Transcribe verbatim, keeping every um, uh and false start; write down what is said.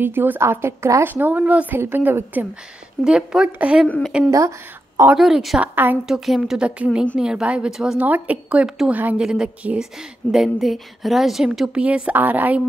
Videos after crash, no one was helping the victim. They put him in the auto rickshaw and took him to the clinic nearby, which was not equipped to handle in the case. Then they rushed him to P S R I.